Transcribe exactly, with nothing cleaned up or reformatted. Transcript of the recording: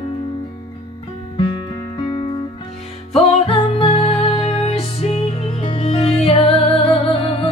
For the mercy of